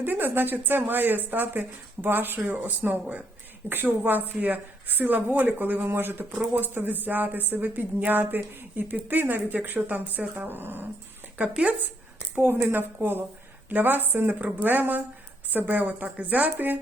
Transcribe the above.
Людина, значить, це має стати вашою основою. Якщо у вас є сила волі, коли ви можете просто взяти себе, підняти і піти, навіть якщо там все там капець повний навколо, для вас це не проблема себе отак взяти.